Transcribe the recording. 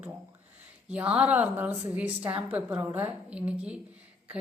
யாராக இருந்தாலும் சரி, ஸ்டாம்ப் பேப்பரோட இன்றைக்கி.